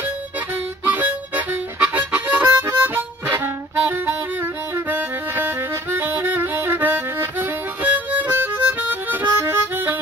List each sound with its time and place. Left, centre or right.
0.8 s harmonica: right